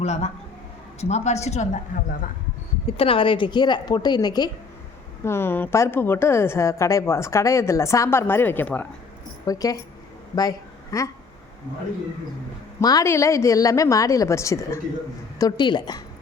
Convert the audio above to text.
இவ்வளோதான், சும்மா பறிச்சுட்டு வந்தேன், அவ்வளோதான். இத்தனை வெரைட்டி கீரை போட்டு இன்றைக்கி பருப்பு போட்டு கடையதில்லை, சாம்பார் மாதிரி வைக்க போகிறேன். ஓகே, பாய். மாடியில் இது எல்லாமே மாடியில் பறிச்சுது, தொட்டியில்.